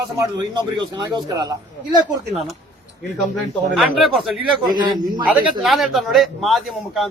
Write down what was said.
ಮಾಡುದು ಇನ್ನೊಬ್ಬರಿಗೋಸ್ಕರ, ನನಗೋಸ್ಕರ ಅಲ್ಲ. ಇಲ್ಲೇ ಕೂರ್ತೀನಿ ನಾನು. ಇಲ್ಲಿ ಕಂಪ್ಲೇಂಟ್ ತಗೊಂಡಿಲ್ಲ. 100% ಇಲ್ಲೇ ಕೂರ್ತೀನಿ. ಅದಕ್ಕೆ ನಾನು ಹೇಳ್ತಾನೆ ನೋಡಿ, ಮಾಧ್ಯಮ ಮುಖಾಂತರ.